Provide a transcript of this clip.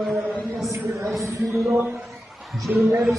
Suivi dedans. GF.